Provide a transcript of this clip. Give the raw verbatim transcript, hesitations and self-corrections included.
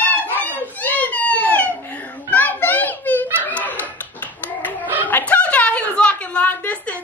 My baby. I told y'all he was walking long distance.